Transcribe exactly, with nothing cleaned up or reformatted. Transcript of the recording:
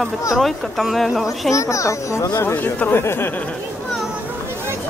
Быть тройка, там, наверное, вообще не протолкнуться возле тройки.